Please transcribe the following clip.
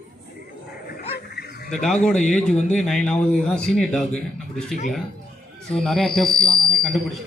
இந்த டாகோட ஏஜ் வந்து 9 ஆகுது தான். சீனியர் டாகு நம்ம டிஸ்ட்ரிக்டில். ஸோ நிறையா தெஃப்ட்லாம் நிறையா கண்டுபிடிச்சி.